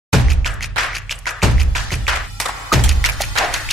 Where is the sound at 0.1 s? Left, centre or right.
Centre.